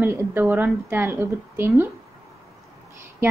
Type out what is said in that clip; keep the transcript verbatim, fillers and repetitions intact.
الدوران بتاع الإبط تاني.